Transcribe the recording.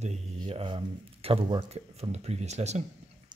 The cover work from the previous lesson.